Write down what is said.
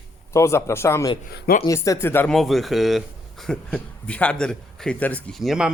To zapraszamy. No niestety darmowych wiader hejterskich nie mamy.